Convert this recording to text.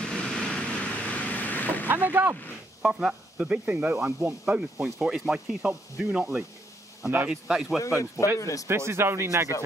And they're gone. Apart from that, the big thing though I want bonus points for is my T-tops do not leak. And that is worth bonus points. This is only negative.